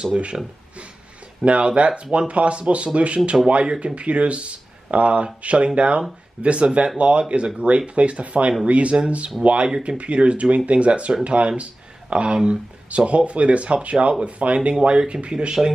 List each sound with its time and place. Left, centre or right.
0.0 s speech: right
1.4 s speech: right; by 15.7 s centre